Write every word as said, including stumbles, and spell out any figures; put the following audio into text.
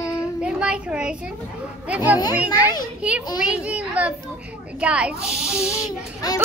There's my creation. There's a freezer. He freezing the guys.